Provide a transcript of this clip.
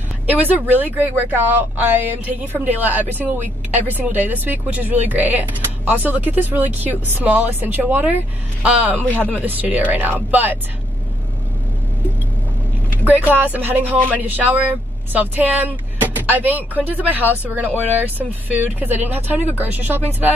It was a really great workout. I am taking from Dayla every single week, every single day this week, which is really great. Also, look at this really cute small Essentia water. We have them at the studio right now, but great class. I'm heading home. I need to shower, self-tan. I think Quinton's at my house, so we're gonna order some food because I didn't have time to go grocery shopping today.